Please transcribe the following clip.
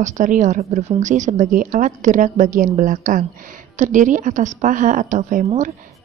Posterior berfungsi sebagai alat gerak bagian belakang, terdiri atas paha atau femur,